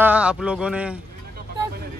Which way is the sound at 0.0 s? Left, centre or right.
Centre.